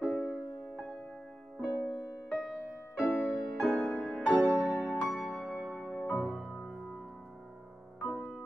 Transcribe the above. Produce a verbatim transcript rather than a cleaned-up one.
(no speech)